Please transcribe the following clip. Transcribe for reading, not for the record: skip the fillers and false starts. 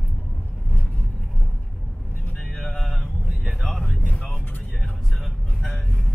Nếu đi muốn đi về đó thì chị Tôn đi về Hội Sơn có thê.